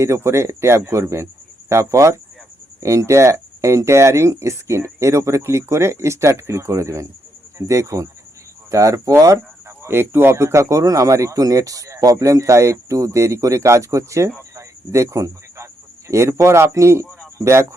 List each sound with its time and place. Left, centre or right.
0.0 s speech: right